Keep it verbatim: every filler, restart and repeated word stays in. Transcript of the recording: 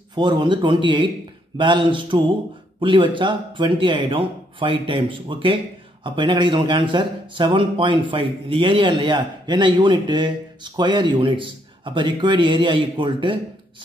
Four வந்து twenty eight balance two புள்ளி வச்சா டுவெண்ட்டி ஆகிடும் five times okay அப்போ என்ன கிடைக்குது உங்களுக்கு answer seven point five இது ஏரியா இல்லையா என்ன unit square units அப்போ required area equal to.